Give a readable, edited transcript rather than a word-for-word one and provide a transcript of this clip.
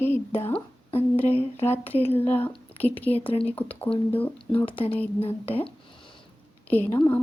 ಇದ್ದ. ಅಂದರೆ ರಾತ್ರಿ ಎಲ್ಲ ಕಿಟಕಿ ಹತ್ರನೇ ಕುತ್ಕೊಂಡು ನೋಡ್ತಾನೆ ಇದ್ದನಂತೆ. ಏನೋ.